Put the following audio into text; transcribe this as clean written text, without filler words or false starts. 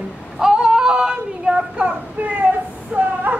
Oh, minha cabeça!